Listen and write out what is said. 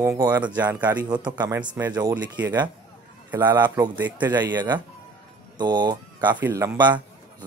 को अगर जानकारी हो तो कमेंट्स में ज़रूर लिखिएगा। फिलहाल आप लोग देखते जाइएगा। तो काफ़ी लंबा।